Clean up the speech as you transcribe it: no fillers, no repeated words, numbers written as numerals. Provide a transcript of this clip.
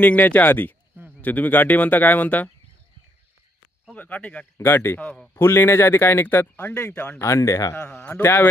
निघण्याच्या आधी, ते तुम्ही गाठी म्हणता, काय म्हणता? हो, गाठी गाठी. गाठी. हो. फुल निघण्याच्या आधी काय निघतात? अंडे निघतात, अंडे. अंडे, हा. हा, अंडे. त्या.